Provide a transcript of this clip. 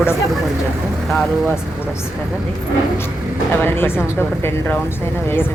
అప్పుడప్పుడు కొంచెం కాలు వాసన కూడా వస్తుంది. అవన్నీ కనీసం అంటే ఒక 10 రౌండ్స్ అయినా.